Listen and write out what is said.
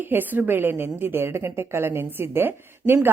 ಹೆಸರುಬೇಳೆ ನೆಂದಿದೆ, 2 ಗಂಟೆ ಕಾಲ ನೆನೆಸಿದ್ದೆ. ನಿಮ್ಗೆ.